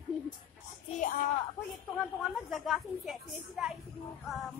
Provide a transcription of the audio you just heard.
ꯁꯤ ꯑꯩꯈꯣꯏꯒꯤ ꯇꯣꯉꯥꯟ ꯇꯣꯉꯥꯟꯕ ꯖꯒꯥꯁꯤꯡꯁꯦ ꯁꯤꯗꯩꯁꯤꯗ ꯑꯩ ꯁꯨꯝ।